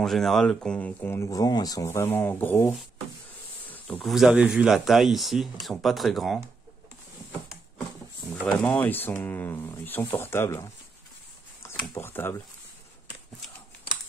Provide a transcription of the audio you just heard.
En général qu'on nous vend, ils sont vraiment gros. Donc vous avez vu la taille ici, ils sont pas très grands. Donc vraiment, ils sont portables. Hein. Ils sont portables.